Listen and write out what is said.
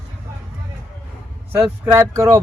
Subscribe કરો.